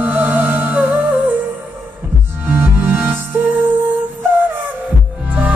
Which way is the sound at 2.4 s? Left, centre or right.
Right.